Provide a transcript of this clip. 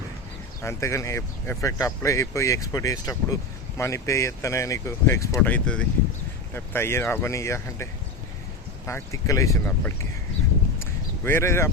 అంతేగాని effect apply అయిపోయి export చేసేటప్పుడు మనీ పే చేస్తేనే నీకు ఎక్స్పోర్ట్ అవుతుంది, లేకపోతే అయ్యే అవనియ్యా అంటే నాకు తిక్కలేసింది అప్పటికి. వేరే.